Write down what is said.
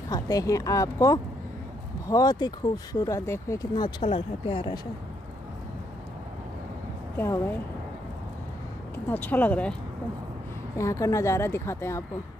दिखाते हैं आपको, बहुत ही खूबसूरत। देखो कितना अच्छा लग रहा है, प्यारा सा। क्या होगा ये, कितना अच्छा लग रहा है। यहाँ का नज़ारा दिखाते हैं आपको।